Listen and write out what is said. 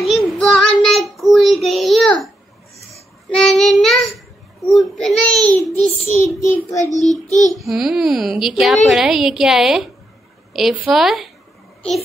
बाहर मैं स्कूल गई हूँ, मैंने ना स्कूल पे ना ABCD पढ़ ली थी। ये क्या पढ़ा है? ये क्या है? A for?